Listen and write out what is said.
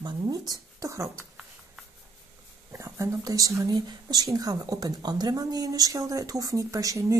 Maar niet te groot. Nou, en op deze manier, misschien gaan we op een andere manier nu schilderen. Het hoeft niet per se nu.